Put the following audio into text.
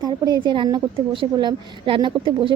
তারপরে এই যে রান্না করতে বসে পড়লাম। রান্না করতে বসে।